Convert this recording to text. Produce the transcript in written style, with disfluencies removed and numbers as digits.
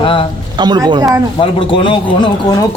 అమ్ముడు పోను. మళ్ళీ ఇప్పుడు కొను కొను కొను.